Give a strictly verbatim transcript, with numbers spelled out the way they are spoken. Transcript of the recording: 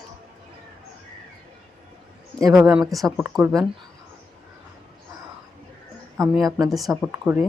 এভাবে আমাকে সাপোর্ট করবেন, আমি আপনাদের সাপোর্ট করি।